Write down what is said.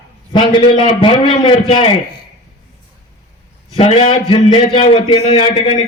सांगलीला भव्य मोर्चा आहे. सगळ्या जिल्ह्याच्या वतीनं या ठिकाणी.